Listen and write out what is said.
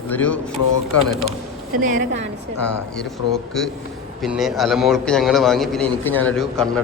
ഇതൊരു ഫ്രോക്കാണ് കേട്ടോ. നേരെ കാണിച്ചു. ആ, ഈ ഒരു ഫ്രോക്ക് പിന്നെ അലമോൾക്ക് ഞങ്ങൾ വാങ്ങി. പിന്നെ എനിക്ക് ഞാനൊരു കണ്ണട.